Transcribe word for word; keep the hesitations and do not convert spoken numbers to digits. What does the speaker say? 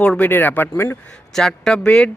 Four বেডের apartment, চারটা bed.